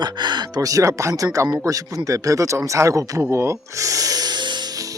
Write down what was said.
도시락 반쯤 까먹고 싶은데 배도 좀 살 고프고.